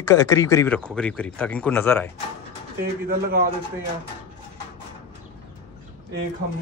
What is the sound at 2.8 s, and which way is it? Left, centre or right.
Speech, right.